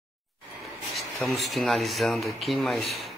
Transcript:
Estamos finalizando aqui, mas